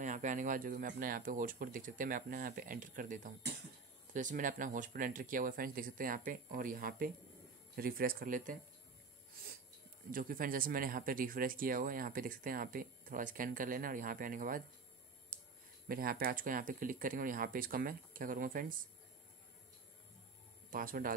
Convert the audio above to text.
यहाँ पे आने के बाद जो कि मैं अपना यहाँ पे हॉटस्पॉट देख सकते हैं, मैं अपना यहाँ पे एंटर कर देता हूँ। तो जैसे मैंने अपना हॉटस्पॉट एंटर किया हुआ है फ्रेंड्स, देख सकते हैं यहाँ पे, और यहाँ पे रिफ्रेश कर लेते हैं। जो कि फ्रेंड्स जैसे मैंने यहाँ पे रिफ्रेश किया हुआ है, यहाँ पे देख सकते हैं, यहाँ पे थोड़ा स्कैन कर लेना और यहाँ पे आने के बाद मेरे यहाँ पे आज को यहाँ पे क्लिक करेंगे और यहाँ पे इसका मैं क्या करूँगा फ्रेंड्स, पासवर्ड डाल।